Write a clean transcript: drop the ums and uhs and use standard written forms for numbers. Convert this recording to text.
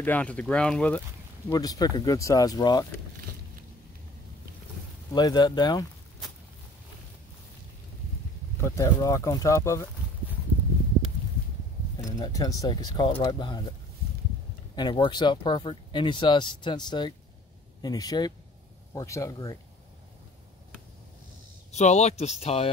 Down to the ground with it. We'll just pick a good sized rock, lay that down, put that rock on top of it, and then that tent stake is caught right behind it. And it works out perfect. Any size tent stake, any shape, works out great. So I like this tie.